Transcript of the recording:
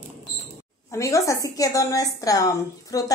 Amigos, así quedó nuestra fruta.